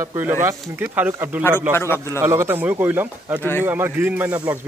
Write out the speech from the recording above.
কৰি ল'বা, কি ফাৰুক আব্দুল্লাহ ব্লগছ, আৰু লগতে ময়ো কৰি ল'ম, আৰু তুমিও আমাৰ গ্ৰীণ মাইনা ব্লগছ।